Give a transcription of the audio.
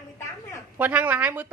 28 ha. Hoành thân là 24.